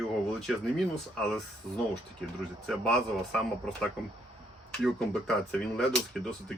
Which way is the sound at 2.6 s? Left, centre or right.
Centre.